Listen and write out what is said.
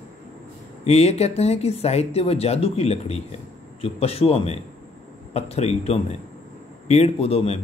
ये कहते हैं कि साहित्य वह जादू की लकड़ी है जो पशुओं में, पत्थर ईंटों में, पेड़ पौधों में।